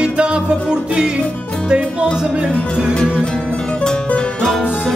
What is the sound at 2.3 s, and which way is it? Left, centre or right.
Music, centre.